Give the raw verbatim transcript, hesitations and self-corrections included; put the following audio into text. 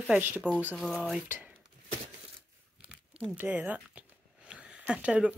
Vegetables have arrived. Oh dear, that, that don't look